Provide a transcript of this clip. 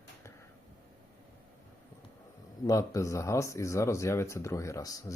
Надпис загас, і зараз з'явиться другий раз.